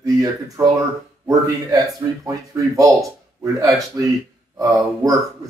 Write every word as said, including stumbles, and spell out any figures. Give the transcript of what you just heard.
The uh, controller working at three point three volts would actually uh, work with